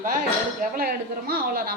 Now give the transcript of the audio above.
எவ்வளோ எடுக்கிறோமோ அவ்வளோ.